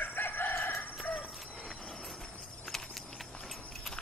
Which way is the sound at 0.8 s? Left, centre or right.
Left.